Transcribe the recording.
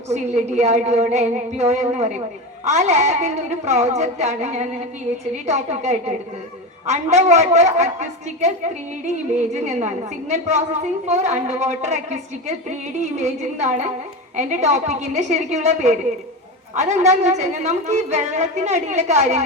കൊച്ചിയിലെ DRDOയുടെ NPO എന്ന് പറയും. ആ ലാബിന്റെ ഒരു പ്രോജക്റ്റ് ആണ് ഞാൻ എന്റെ PhD topic ആയിട്ട് എടുത്തത്. Under water acoustical 3D imaging എന്നാണ്. Signal processing for under water acoustical 3D imaging എന്നാണ് എന്റെ ടോപ്പിക്കിന്റെ ശരിക്കുള്ള പേര്. അതെന്താന്ന് വെച്ച് കഴിഞ്ഞാൽ നമുക്ക് ഈ വെള്ളത്തിനടിയിലെ കാര്യങ്ങൾ.